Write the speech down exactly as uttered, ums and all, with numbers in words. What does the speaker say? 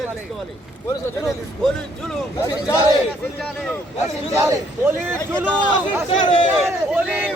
Police జులుం. Police జులుం. Police.